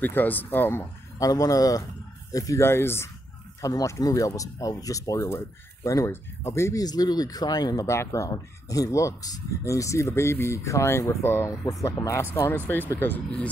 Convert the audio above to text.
Because I don't want to, if you guys haven't watched the movie, I'll just spoil it. But anyways, a baby is literally crying in the background, and he looks, and you see the baby crying with like a mask on his face because